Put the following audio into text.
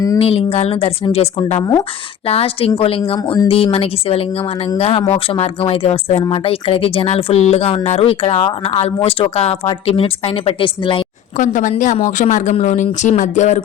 అన్ని లింగాలను దర్శనం చేసుకుంటాము. లాస్ట్ ఇంకో లింగం ఉంది మనకి శివలింగం అనంగా మోక్ష మార్గం అయితే వస్తుంది అనమాట. ఇక్కడైతే జనాలు ఫుల్గా ఉన్నారు. ఇక్కడ ఆల్మోస్ట్ ఒక 40 మినిట్స్ పైన పట్టేసింది లైన్. కొంతమంది ఆ మోక్ష మార్గంలో నుంచి మధ్య వరకు.